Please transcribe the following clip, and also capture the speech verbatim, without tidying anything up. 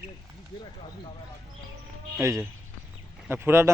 এই যে ফুরাটা।